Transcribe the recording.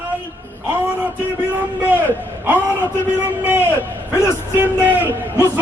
অনতি বিলম্বে, অনতি বিলম্বে ফিলিস্তিনের।